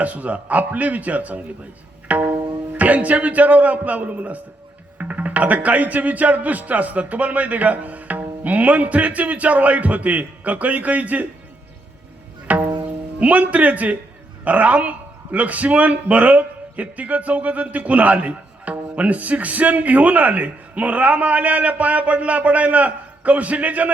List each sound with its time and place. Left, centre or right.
0.0 s a man's voice: right
2.1 s pizzicato: right
2.7 s a man's voice: right
12.5 s music: right
13.1 s a man's voice: right